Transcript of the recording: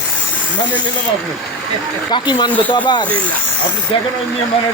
মানে নিলাম আপনি। কাকি মানবে তো আবার। আপনি দেখেন ওই নিয়ে মানে।